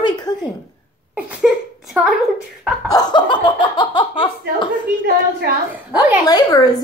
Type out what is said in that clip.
Are we cooking? Donald Trump. You're still cooking Donald Trump? Okay. What flavor is